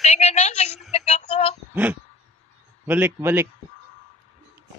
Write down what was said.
Teka lang, naglag ako. Balik, balik.